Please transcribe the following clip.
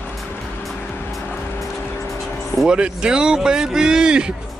What it do, baby?